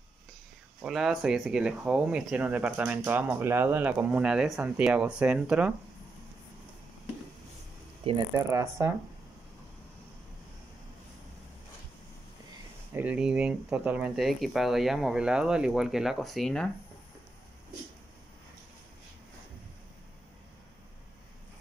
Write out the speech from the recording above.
Hola, soy Ezequiel de Home y estoy en un departamento amoblado en la comuna de Santiago Centro. Tiene terraza. El living totalmente equipado y amoblado, al igual que la cocina.